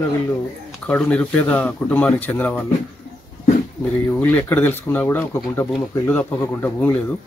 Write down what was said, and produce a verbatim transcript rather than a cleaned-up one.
వీళ్ళు కడు నిరుపేద కుటుంబానికి చెందిన వాళ్ళు. మీరు ఈ ఊళ్ళో ఎక్కడ తెలుసుకున్నా కూడా ఒక గుంట భూమి, ఒక ఇల్లు తప్ప ఒక గుంట భూమి లేదు.